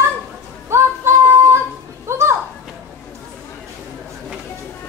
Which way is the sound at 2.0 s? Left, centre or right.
Right.